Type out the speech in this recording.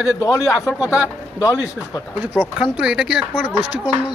যে দলই আসল কথা, দলই শেষ কথা। বলছি পক্ষান্তর এটা কি একবার গোষ্ঠীকন্দল?